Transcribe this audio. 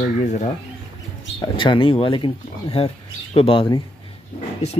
ये ज़रा अच्छा नहीं हुआ, लेकिन खैर कोई बात नहीं। इसमें।